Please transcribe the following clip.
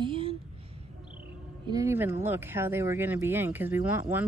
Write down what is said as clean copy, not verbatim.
Man, you didn't even look how they were going to be in because we want one